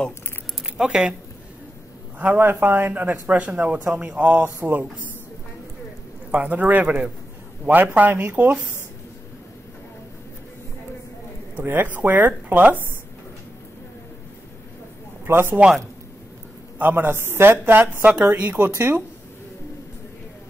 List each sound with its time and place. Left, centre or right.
0.7 s speech: centre
2.1 s speech: right
6.3 s speech: right
11.6 s speech: right
15.2 s speech: right
16.7 s speech: right
18.2 s speech: right